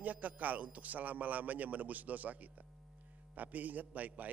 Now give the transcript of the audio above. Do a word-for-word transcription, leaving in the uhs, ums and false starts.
Kekal untuk selama-lamanya menebus dosa kita. Tapi ingat baik-baik.